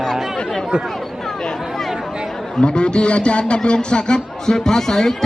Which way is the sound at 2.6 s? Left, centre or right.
Left.